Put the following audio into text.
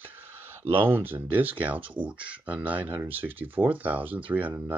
Loans and discounts, ouch, 964,390.